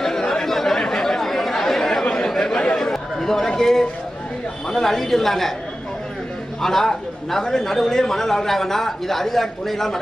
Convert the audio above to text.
இது வரைக்கும் மணல் அள்ளிட்டு இருந்தாங்க. ஆனால் நகர நடுவுலேயே மணல் அள்ளுறாங்கன்னா இது அதிகாரி துணையெல்லாம்.